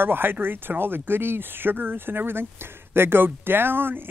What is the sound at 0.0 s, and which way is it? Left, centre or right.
Speech, right.